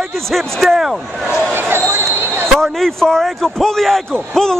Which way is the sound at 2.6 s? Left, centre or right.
Centre.